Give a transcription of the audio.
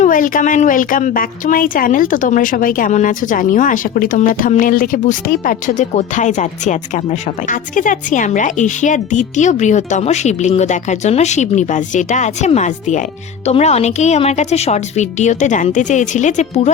Welcome and welcome back to my channel. তো তোমরা সবাই কেমন আছো জানিও। আশা করি তোমরা থাম্বনেল দেখে বুঝতেই পারছো যে কোথায় যাচ্ছি আজকে আমরা সবাই। আজকে যাচ্ছি আমরা এশিয়ার দ্বিতীয় বৃহত্তম শিবলিঙ্গ দেখার জন্য শিবনিবাস, যেটা আছে মাজদিয়ায়। তোমরা অনেকেই আমার কাছে শর্টস ভিডিওতে জানতে চেয়েছিলে যে পুরো